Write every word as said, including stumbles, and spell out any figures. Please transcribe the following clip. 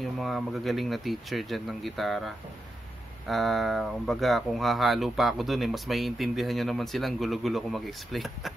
Yung mga magagaling na teacher dyan ng gitara. Uh, kumbaga, kung hahalo pa ako dun eh, mas maiintindihan nyo naman silang gulo-gulo ko mag-explain.